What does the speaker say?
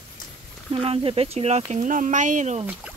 Nó thì bé chỉ lo cái nó may rồi.